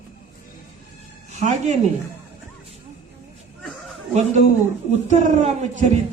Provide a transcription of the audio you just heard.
ಹಾಗೇನೆ ಒಂದು ಉತ್ತರ ರಾಮಚರಿತ.